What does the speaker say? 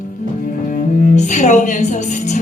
살아오면서 스쳐.